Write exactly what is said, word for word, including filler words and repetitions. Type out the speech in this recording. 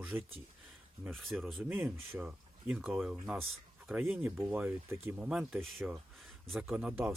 Житті. Ми ж всі розуміємо, що інколи у нас в країні бувають такі моменти, що законодавство.